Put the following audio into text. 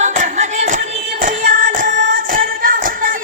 బ్రహ్మదేవునికి ఉయ్యాలో చేరుతా ఉన్నది.